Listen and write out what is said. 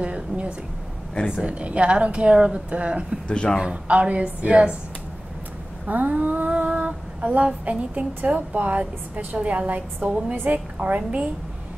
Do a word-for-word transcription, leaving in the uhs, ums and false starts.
Music. Anything. That's it. Yeah, I don't care about the The genre. Artist. Yeah. Yes. Uh, I love anything too, but especially I like soul music, R and B.